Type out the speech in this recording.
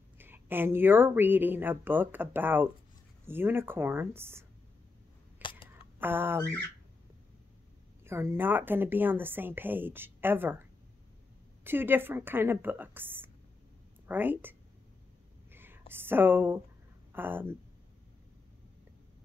and you're reading a book about unicorns, you're not going to be on the same page ever. Two different kind of books, right? So